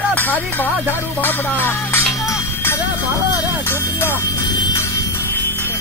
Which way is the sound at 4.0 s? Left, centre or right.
Left.